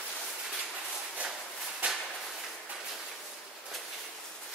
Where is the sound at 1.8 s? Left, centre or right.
Right.